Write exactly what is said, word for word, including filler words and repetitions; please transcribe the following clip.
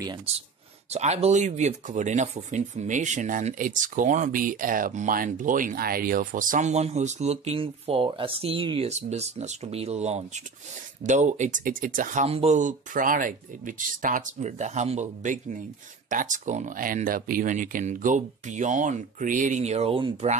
Audience. So I believe we have covered enough of information, and it's gonna be a mind-blowing idea for someone who's looking for a serious business to be launched. Though it's, it's, it's a humble product which starts with a humble beginning, that's gonna end up even you can go beyond creating your own brand.